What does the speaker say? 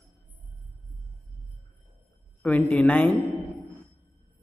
29.